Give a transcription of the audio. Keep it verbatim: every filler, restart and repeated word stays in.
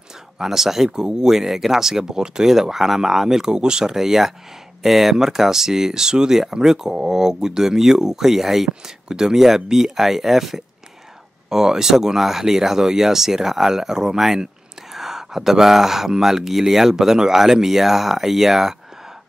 Waana saaxiibka ugu weyn ee ganacsiga boqortooyada, waxaana macaamiilka ugu sarreeya ee markaasi Saudi Aramco oo guddoomiye uu ka yahay guddoomiyaha B I F oo isaguna la yidhaahdo Yaasir Al Rumayyan. Haddaba maalgeliyaal badan oo caalami ah ayaa.